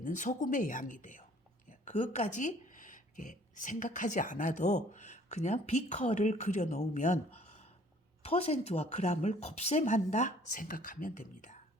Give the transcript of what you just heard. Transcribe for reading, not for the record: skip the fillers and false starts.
소금의 양이 돼요. 그것까지 생각하지 않아도 그냥 비커를 그려 놓으면 퍼센트와 그람을 곱셈한다 생각하면 됩니다.